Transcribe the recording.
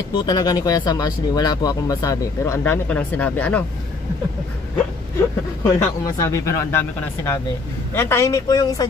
Po talaga ni Kuya Sam Ashley, wala po akong masabi. Pero ang dami ko nang sinabi, ano? Wala akong masabi pero ang dami ko nang sinabi. Ayan, tahimik po yung isa.